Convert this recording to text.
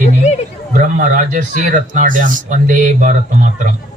Brahma Rajarshi Ratna dam, Vande Bharat Mataram.